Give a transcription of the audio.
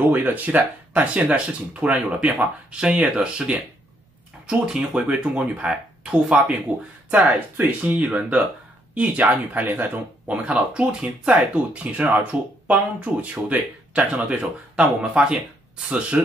尤为的期待。但现在事情突然有了变化，深夜的10点，朱婷回归中国女排突发变故。在最新一轮的意甲女排联赛中，我们看到朱婷再度挺身而出，帮助球队战胜了对手。但我们发现，此时。